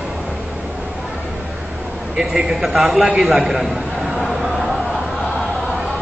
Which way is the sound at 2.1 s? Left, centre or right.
Centre.